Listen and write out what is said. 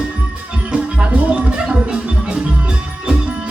สาธุ